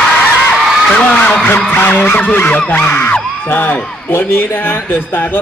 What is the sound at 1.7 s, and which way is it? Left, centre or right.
Vehicle, left.